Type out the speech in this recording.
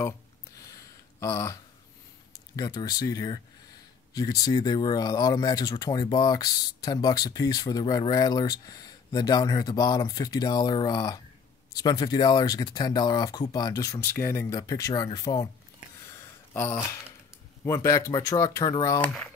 Got the receipt here. As you can see, they were Automatches were 20 bucks, 10 bucks a piece for the red Rattlers. And then down here at the bottom, $50. Spend $50 to get the $10 off coupon just from scanning the picture on your phone. Went back to my truck, turned around.